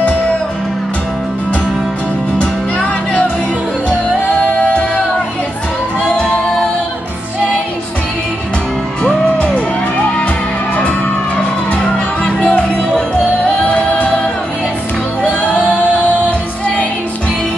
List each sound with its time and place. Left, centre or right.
4.6 s music: left
11.7 s music: left